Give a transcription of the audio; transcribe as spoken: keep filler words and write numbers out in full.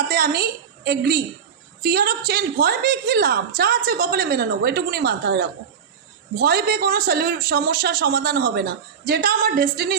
তাতে আমি agri. Fear of change, ভয় পেয়ে কী লাভ? যা আছে কপালে মেনে নেবো, এটুকুনি মাথায় রাখো। ভয় পেয়ে কোনো সলিউ সমস্যার সমাধান হবে না। যেটা আমার ডেস্টিনি।